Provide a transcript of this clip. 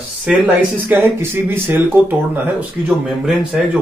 Cell lysis क्या है? किसी भी सेल को तोड़ना है, उसकी जो मेम्ब्रेन्स है, जो